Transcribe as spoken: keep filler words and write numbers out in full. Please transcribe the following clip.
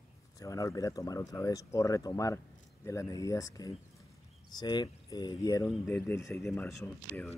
Se van a volver a tomar otra vez o retomar de las medidas que se eh, dieron desde el seis de marzo de dos.